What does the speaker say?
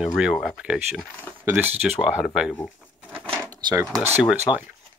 A real application, but this is just what I had available. So let's see what it's like.